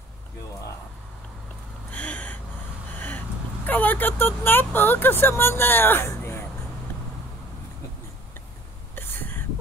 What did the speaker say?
Meu rabo. Coloca tudo na boca, seu Manel. Dentro.